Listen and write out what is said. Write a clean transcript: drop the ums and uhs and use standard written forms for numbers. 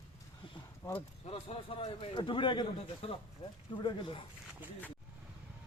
সরো সরো সরো। টুপিটা গেল, টুপিটা গেল।